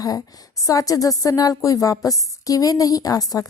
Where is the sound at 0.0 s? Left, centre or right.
Left.